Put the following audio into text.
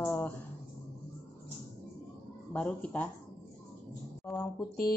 Baru kita bawang putih.